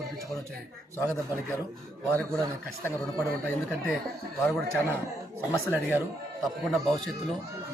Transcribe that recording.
పిలుచుకొని వచ్చి స్వాగతం పలికారు. వారికి కూడా నేను ఖచ్చితంగా రుణపడి ఉంటాను. ఎందుకంటే వారు కూడా చాలా సమస్యలు అడిగారు. తప్పకుండా భవిష్యత్తులో.